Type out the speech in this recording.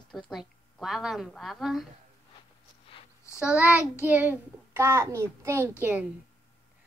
With like guava and lava. So that got me thinking.